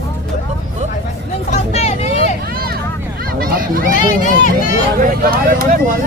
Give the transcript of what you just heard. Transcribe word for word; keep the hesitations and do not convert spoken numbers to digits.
หนึ่งสองเตะดิ เอาละครับดีทั้งคู่โอเคเรียบร้อยโดนสวน.